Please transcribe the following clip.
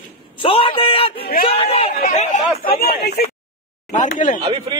Shot है यार, shot है। मार के ले। अभी फ्री।